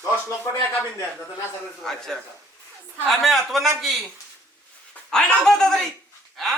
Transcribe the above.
10 লক্ষ টাকা কাবিন দেন যাতে না ছাড়ে। আচ্ছা। আমি তোমার নাম কি? আয় নাম কর তাড়াতাড়ি। হ্যাঁ?